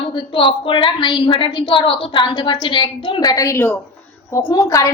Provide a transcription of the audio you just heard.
একটু অফ করে রাখ না, ইনভার্টার কিন্তু আর অত টানতে পারছে না, একদম ব্যাটারি লো, কখন কারেন্ট।